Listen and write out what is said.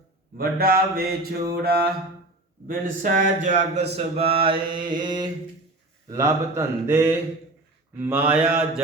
وڈا وچھوڑا بنسے جگ سبائے۔ لب دھندے مایا۔